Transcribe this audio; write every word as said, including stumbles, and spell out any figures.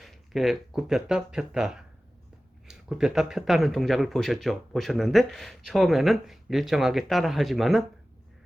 이렇게 굽혔다 폈다 굽혔다 폈다 하는 동작을 보셨죠? 보셨는데 처음에는 일정하게 따라 하지만은.